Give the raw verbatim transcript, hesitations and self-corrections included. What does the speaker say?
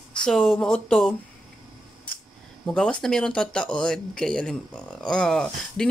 So mao to. Mugawas na meron taod kay alim uh,